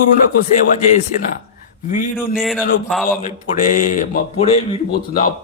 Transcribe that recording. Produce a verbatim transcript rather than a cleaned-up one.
గురునకు సేవ చేసిన వీడు నేనను భావం ఎప్పుడే అప్పుడే వీడిపోతుంది.